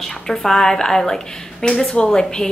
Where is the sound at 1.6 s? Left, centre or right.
Left.